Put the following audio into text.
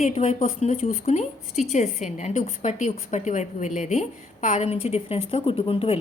ఎటువైపు వస్తుందో చూసుకుని స్టిచ్ చేసేయండి. అంటే ఉక్స్ పట్టి వైపుకి వెళ్ళేది పాదం నుంచి డిఫరెన్స్తో కుట్టుకుంటూ.